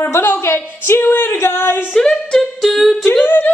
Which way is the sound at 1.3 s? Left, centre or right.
Left.